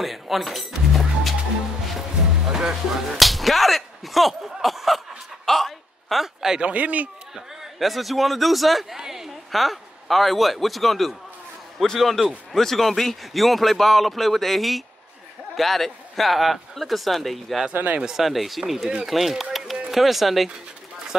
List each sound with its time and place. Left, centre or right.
0.0 s music: centre
2.4 s speech: centre
3.2 s slap: centre
6.6 s a man's voice: right
7.8 s a man's voice: centre
17.7 s a man's voice: right
18.0 s a man's voice: centre